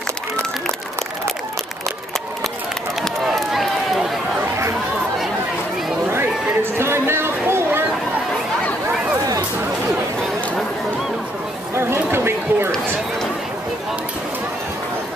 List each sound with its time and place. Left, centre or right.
3.0 s run: centre
6.1 s a sound: right
11.7 s chatter: right